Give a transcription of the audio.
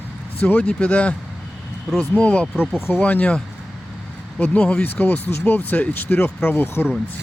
Сьогодні піде розмова про поховання одного військовослужбовця і чотирьох правоохоронців.